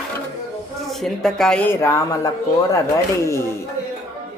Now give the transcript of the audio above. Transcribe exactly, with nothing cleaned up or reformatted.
చింతకాయ రామల కూర రెడీ.